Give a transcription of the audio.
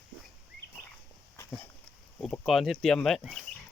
อุปกรณ์ที่เตรียมไว้